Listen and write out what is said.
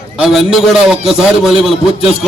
అవన్నీ కూడా ఒక్కసారి మళ్ళీ మనం పూర్తి చేసుకో.